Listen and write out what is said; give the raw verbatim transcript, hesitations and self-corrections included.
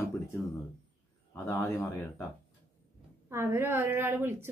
പിടിച്ചു നിന്നത്. അതാദ്യം അറിയാം കേട്ടോ. അവര് ഓരോരാൾ വിളിച്ചു.